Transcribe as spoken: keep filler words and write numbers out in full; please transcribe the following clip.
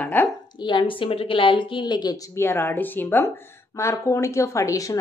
ആണ്. ഈ unsymmetrical ആൽക്കീനിലേക്ക് H B R add ചെയ്യുമ്പം മാർക്കോണിക്കോഫ് അഡീഷൻ.